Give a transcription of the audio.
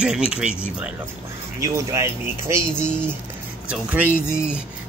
Drive me crazy, but I love you. You drive me crazy, so crazy.